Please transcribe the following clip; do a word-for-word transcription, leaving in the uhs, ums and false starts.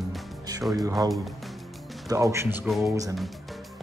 Show you how the auctions goes and.